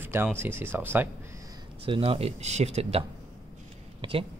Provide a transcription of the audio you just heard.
Down since it's outside. So now it shifted down. Okay.